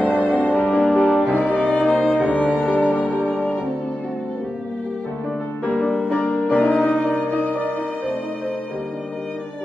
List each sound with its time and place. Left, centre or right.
0.0 s music: right
0.3 s music: left
3.1 s music: right
6.3 s music: left